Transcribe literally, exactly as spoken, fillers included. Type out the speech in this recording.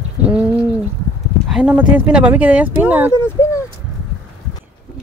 Mm. Ay, no, no tiene espina. Para mí que tenía espina. No, no tiene espina.